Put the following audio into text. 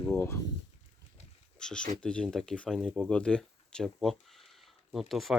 Było przeszło tydzień takiej fajnej pogody, ciepło. No to fajnie.